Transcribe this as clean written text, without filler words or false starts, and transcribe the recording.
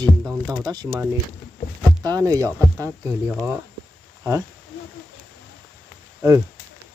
Tàu tàu ta chỉ mà này cắt cá này nhỏ cắt cá cờ lió hả? Ừ.